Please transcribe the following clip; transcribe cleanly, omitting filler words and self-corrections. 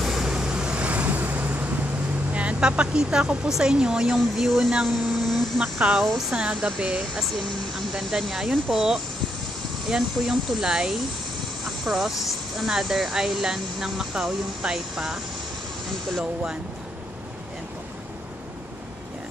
Yan, papakita ko po sa inyo yung view ng Macau sa gabi. As in, ang ganda niya. Ayun po. Ayan po yung tulay across another island ng Macau, yung Taipa and Coloane. Ayan po. Yan.